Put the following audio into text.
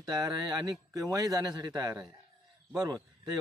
तयार आहे आणि केव्हाही जाण्यासाठी तयार आहे. बरोबर. तर.